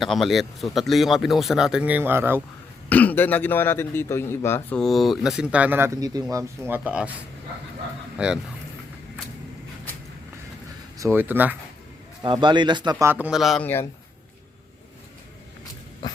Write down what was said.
Pinakamaliit. So tatlo yung pinuhusan natin ngayong araw. Then na ginawa natin dito yung iba. So inasinta na natin dito yung mismong taas. Ayan. So ito na. Bali last na patong na lang yan.